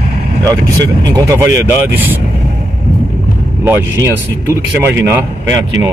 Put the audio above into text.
Aqui você encontra variedades, lojinhas de tudo que você imaginar. Tem aqui no